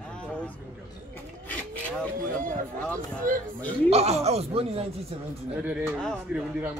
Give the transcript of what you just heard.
I was born in 1979.